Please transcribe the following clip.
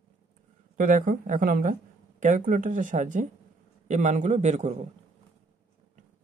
তো দেখো, এখন আমরা ক্যালকুলেটরের সাহায্যে এই মানগুলো বের করব।